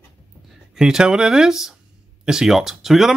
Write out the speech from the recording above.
Can you tell what it is? It's a yacht. So we've got a